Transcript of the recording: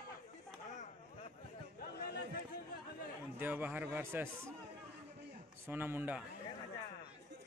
Deobahar versus Sonamunda.